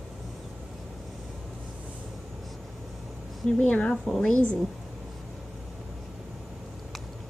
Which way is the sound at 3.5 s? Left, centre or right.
Left.